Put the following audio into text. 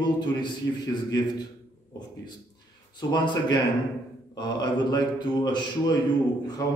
To receive his gift of peace. So once again, I would like to assure you how